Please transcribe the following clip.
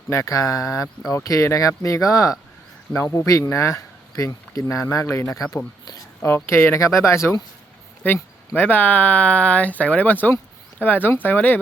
นะครับ โอเคนะครับ นี่ก็ น้องภูพิงนะ พิงกินนานมากเลยนะครับผม โอเคนะครับบ๊ายบายสูง พิงบ๊ายบายใส่หัวได้บนสูงบ๊ายบายสูงใส่หัวได้。